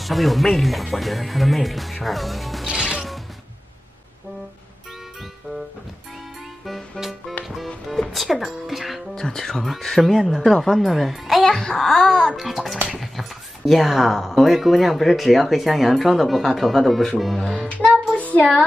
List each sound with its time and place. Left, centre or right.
0.0 s speech: centre
2.6 s music: centre
6.6 s music: centre
9.1 s speech: centre
11.4 s a sound: centre
12.4 s speech: centre
18.1 s child singing: left